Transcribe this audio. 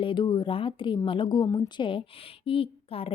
ಒಳ್ಳೆಯದು. ರಾತ್ರಿ ಮಲಗುವ ಮುಂಚೆ ಈ.